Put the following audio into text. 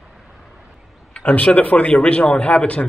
I'm sure that for the original inhabitants